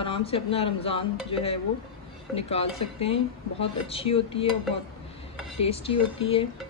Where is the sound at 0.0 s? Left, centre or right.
Centre.